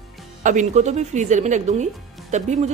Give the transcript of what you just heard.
अब इनको तो मैं फ्रीज़र में रख दूंगी, तब भी मुझे।